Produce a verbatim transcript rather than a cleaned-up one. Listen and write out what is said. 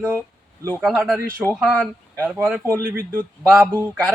Local হাটারি সোহান, এরপরে পল্লী বিদ্যুৎ বাবু।